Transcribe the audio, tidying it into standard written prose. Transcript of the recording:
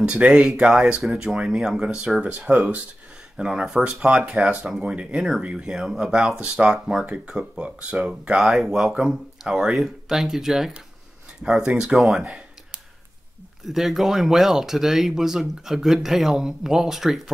And today, Guy is going to join me. I'm going to serve as host. And on our first podcast, I'm going to interview him about the Stock Market Cookbook. So, Guy, welcome. How are you? Thank you, Jack. How are things going? They're going well. Today was a good day on Wall Street.